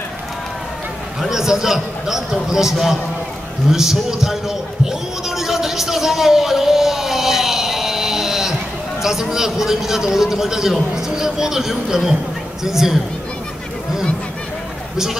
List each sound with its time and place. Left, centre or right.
1.2 s a man's voice: centre
5.3 s a sound: centre
9.0 s a man's voice: centre